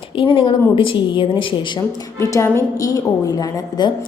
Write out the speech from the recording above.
ഇനി നിങ്ങൾ മുടി ചീകിയതിന് ശേഷം വിറ്റാമിൻ ഇ ഓയിലാണ് ഇത്.